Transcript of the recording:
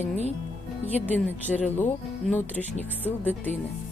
Єдине джерело внутрішніх сил дитини.